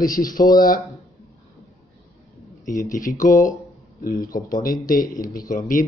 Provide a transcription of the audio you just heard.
Análisis FODA identificó el componente, el microambiente.